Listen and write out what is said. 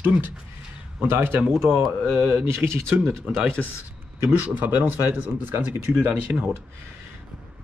Stimmt. Und dadurch der Motor nicht richtig zündet und dadurch das Gemisch- und Verbrennungsverhältnis und das ganze Getüdel da nicht hinhaut.